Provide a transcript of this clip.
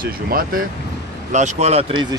Jumate, la școala 30.